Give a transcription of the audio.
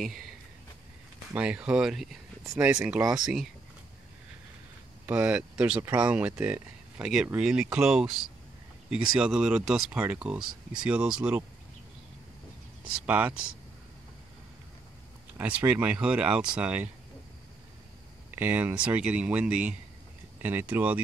My hood, it's nice and glossy, but there's a problem with it. If I get really close, you can see all the little dust particles. You see all those little spots? I sprayed my hood outside and it started getting windy, and I threw all these